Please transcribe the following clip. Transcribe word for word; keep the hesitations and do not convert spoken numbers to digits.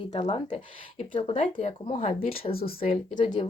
Таланти і прикладайте якомога більше зусиль, і тоді.